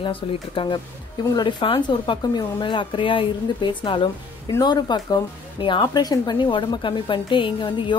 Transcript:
சொல்லிட்டு இருக்காங்க. இவங்களுடைய ஃபேன்ஸ் ஒரு பக்கம் இவங்க மேல அக்கறையா இருந்து பேசினாலும் இன்னொரு பக்கம் நீ ஆப்ரேஷன் பண்ணி உடம்ப கம்மி பண்ணிட்டு இங்க வந்து